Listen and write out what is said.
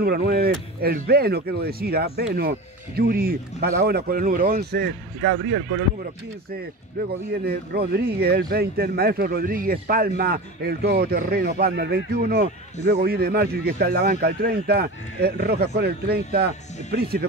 Número 9, el Veno, quiero decir, a Veno, Yuri Barahona con el número 11, Gabriel con el número 15, luego viene Rodríguez, el 20, el maestro Rodríguez, Palma, el todoterreno Palma, el 21, luego viene Marjorie que está en la banca, el 30, Rojas con el 30, Príncipe.